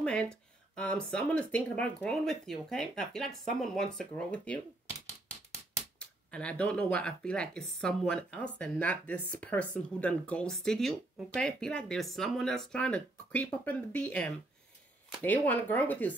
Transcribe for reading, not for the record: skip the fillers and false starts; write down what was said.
Moment, someone is thinking about growing with you, okay? I feel like someone wants to grow with you. And I don't know why I feel like it's someone else and not this person who done ghosted you, okay? I feel like there's someone else trying to creep up in the DM. They want to grow with you.